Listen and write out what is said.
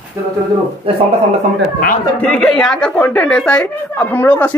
चलो चलो चलो, ए, समटा समटा समटा। हाँ तो ठीक है, यहाँ का कंटेंट ऐसा ही। अब हम लोग का।